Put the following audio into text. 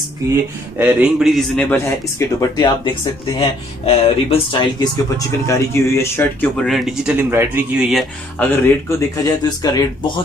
इसकी रेंज बड़ी रीजनेबल है। इसके दुपट्टे आप देख सकते हैं रिबन स्टाइल के, इसके ऊपर चिकनकारी की हुई है, शर्ट के ऊपर डिजिटल एम्ब्रॉयडरी की हुई है। अगर रेट को देखा जाए तो इसका रेट बहुत